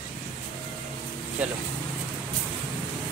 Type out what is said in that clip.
चलो।